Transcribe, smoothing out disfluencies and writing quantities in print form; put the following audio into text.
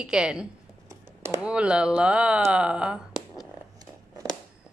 Chicken. Oh la la.